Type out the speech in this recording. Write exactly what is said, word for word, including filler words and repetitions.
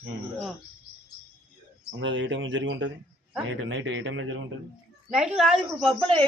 అందాజ ఏ టైంలో జరిగి ఉంటుంది? నైట్ నైట్ ఏ టైంలో జరిగి ఉంటుంది? నైట్ కాదు, ఇప్పుడు పబ్బులో.